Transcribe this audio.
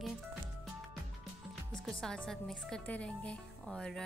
इसको साथ साथ मिक्स करते रहेंगे और।